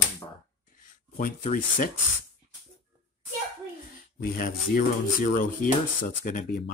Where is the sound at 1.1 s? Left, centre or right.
Left.